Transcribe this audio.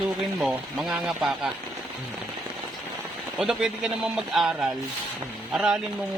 Papasukin mo, mangangapa ka. Although pwede ka naman mag-aral, aralin mo.